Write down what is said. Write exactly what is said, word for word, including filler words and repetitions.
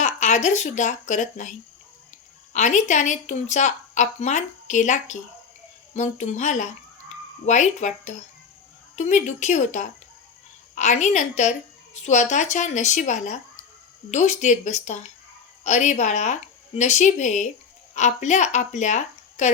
आदरसुद्धा करत नाही आणि त्याने तुमचा अपमान केला की मग तुम्हाला वाईट वाटतं, तुम्ही दुःखी होतात आणि नंतर स्वतःच्या नशिबाला दोष देत बसता. अरे बाळा, नशीब हे आपल्या आपल्या.